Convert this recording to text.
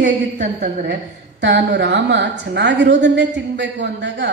ಹೇಗಿತ್ತಂತಂದ್ರೆ, ತಾನು ರಾಮ ಚೆನ್ನಾಗಿರೋದನ್ನೇ ತಿನ್ಬೇಕು ಅಂದಾಗ.